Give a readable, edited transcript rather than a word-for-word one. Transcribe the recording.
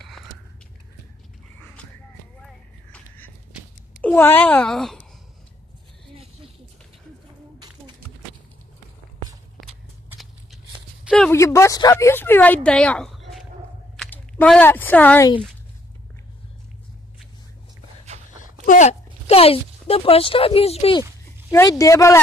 Wow. Dude, your bus stop used to be right there. By that sign. But, guys, the bus stop used to be right there by that.